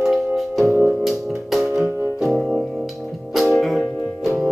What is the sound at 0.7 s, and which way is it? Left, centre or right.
Music, centre.